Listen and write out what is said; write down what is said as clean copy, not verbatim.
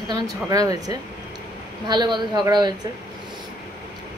আমার ঝগড়া হয়েছে, ভালো কথা ঝগড়া হয়েছে।